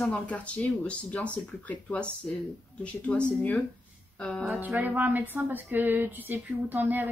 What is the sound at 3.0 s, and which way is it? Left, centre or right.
Speech, left.